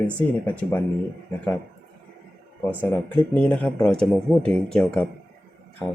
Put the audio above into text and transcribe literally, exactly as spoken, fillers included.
เรนซีในปัจจุบันนี้นะครับ ก็สำหรับคลิปนี้นะครับเราจะมาพูดถึงเกี่ยวกับ ข่าว